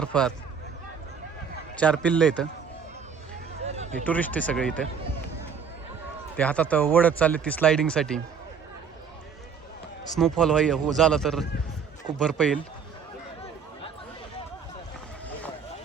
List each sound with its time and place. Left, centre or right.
0.0 s speech: centre
1.8 s speech: centre
3.7 s run: centre
4.0 s speech: centre
6.3 s speech: centre
10.2 s speech: centre